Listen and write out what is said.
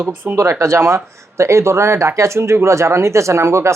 খুব সুন্দর একটা জামা। তো এই ধরনের ঢাকিয়া চুনরিগুলো যারা নিতে চান আমাদের কাছ।